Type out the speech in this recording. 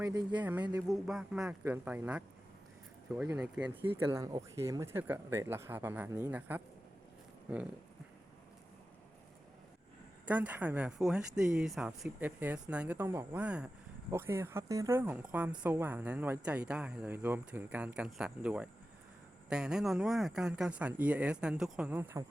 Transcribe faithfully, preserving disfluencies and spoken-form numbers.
ไม่ได้แย่ไม่ได้วูบวาบมากเกินไปนัก ถือว่าอยู่ในเกณฑ์ที่กำลังโอเคเมื่อเทียบกับ rate ราคาประมาณนี้นะครับ การถ่ายแบบ Full HD สามสิบ fps นั้นก็ต้องบอกว่า โอเคครับในเรื่องของความสว่างนั้นไว้ใจได้เลยรวมถึงการกันสั่นด้วย แต่แน่นอนว่าการกันสั่น EIS นั้นทุกคนต้องทำ